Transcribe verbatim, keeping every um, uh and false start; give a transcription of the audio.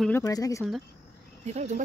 ফুলগুলো পড়ে আছে না, কি সুন্দর।